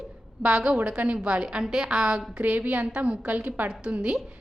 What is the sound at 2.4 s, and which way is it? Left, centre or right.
A woman's voice, right.